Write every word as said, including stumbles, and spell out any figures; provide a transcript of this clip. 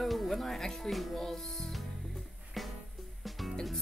So when I actually was in